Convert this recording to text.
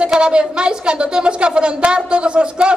Cada vez máis cando temos que afrontar todos os costes.